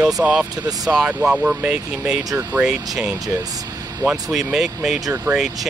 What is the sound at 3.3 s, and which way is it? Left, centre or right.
Speech, right.